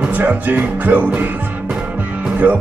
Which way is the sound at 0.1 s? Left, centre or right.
Right.